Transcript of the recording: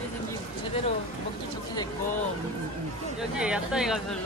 생기고 제대로 먹기 좋게 됐고 여기에 야따이가 별로.